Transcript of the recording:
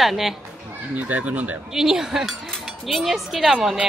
だね。牛乳だいぶ飲んだよ。牛乳好きだもんね。